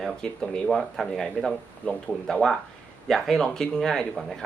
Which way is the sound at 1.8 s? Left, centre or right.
Centre.